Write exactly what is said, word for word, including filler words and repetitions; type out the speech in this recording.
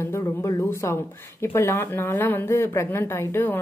வந்து ரொம்ப லூஸ் ஆகும். இப்போ நான்லாம் வந்து ப்ரெக்னென்ட் ஆகிட்டு.